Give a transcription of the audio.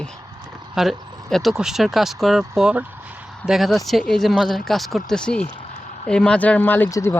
আর এত কষ্টের কাজ করার পর দেখা যাচ্ছে এই যে মাজরায় কাজ করতেছি, এই মাজরার মালিক যদি।